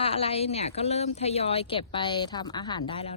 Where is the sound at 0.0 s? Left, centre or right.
Centre.